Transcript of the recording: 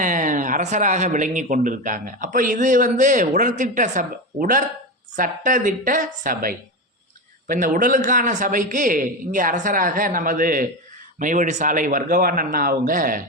அரசராக விளங்கி கொண்டிருக்காங்க. அப்போ இது வந்து உடற்திட்ட சபை, உடற் சட்டதிட்ட சபை. இப்போ இந்த உடலுக்கான சபைக்கு இங்கே அரசராக நமது மெய்வழி சாலை வர்க்கவான் அண்ணா அவங்க.